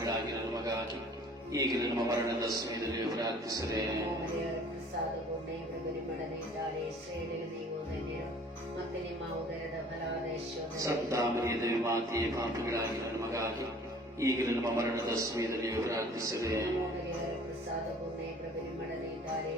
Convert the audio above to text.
ನಮಗಾಗಿ ಈಗಲೂ ನಮ್ಮ ಮರಣದ ಸಮಯದಲ್ಲಿ ಪ್ರಾರ್ಥಿಸಿರಿ. ನಮೋ ಮರಿಯವರ ಪ್ರಸಾದ ಪೂರ್ಣೆ, ಪ್ರಭು ನಿಮ್ಮೊಡನೆ ಇದ್ದಾರೆ. ಸ್ತ್ರೀಯರಲ್ಲಿ ನೀವು ಧನ್ಯರು ಮತ್ತು ನಿಮ್ಮ ಉದರದ ಫಲವಾದ ಯೇಸು ಧನ್ಯರು. ಸಂತ ಮರಿಯ ದೇವಿ ಮಾತೆಯೇ, ಪಾಪಿಗಳಾಗಿರುವ ನಮಗಾಗಿ ಈಗಲೂ ನಮ್ಮ ಮರಣದ ಸಮಯದಲ್ಲಿ ಪ್ರಾರ್ಥಿಸಿರಿ. ನಮೋ ಮರಿಯವರ ಪ್ರಸಾದ ಪೂರ್ಣೆ, ಪ್ರಭು ನಿಮ್ಮೊಡನೆ ಇದ್ದಾರೆ.